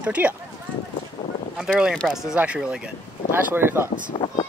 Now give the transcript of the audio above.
Tortilla. I'm thoroughly impressed. This is actually really good. Ash, what are your thoughts?